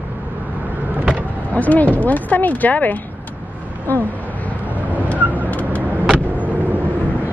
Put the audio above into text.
¿Dónde está mi llave? Oh.